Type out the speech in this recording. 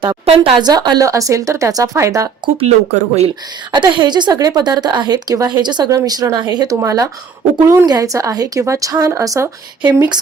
पण ताजं आलं असेल तर त्याचा फायदा खूप लवकर होईल. आता हे जे सगळे पदार्थ आहेत किंवा हे जे सगळं मिश्रण आहे, हे तुम्हाला उकळून घ्यायचं आहे किंवा छान असं हे मिक्स.